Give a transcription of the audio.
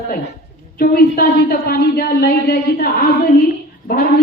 24 तास इथं पाणी द्या, लाईट द्या. इथं आजही भारणी.